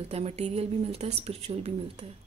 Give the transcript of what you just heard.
है, मटेरियल भी मिलता है, स्पिरिचुअल भी मिलता है।